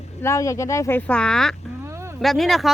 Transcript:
เราอยากจะได้ไฟฟ้า แบบนี้นะคะ